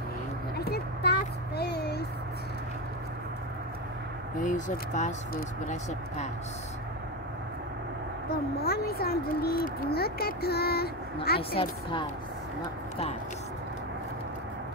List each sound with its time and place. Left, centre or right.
0.6 s a sound: left
4.4 s speech: left
8.3 s speech: left
11.5 s a woman's voice: left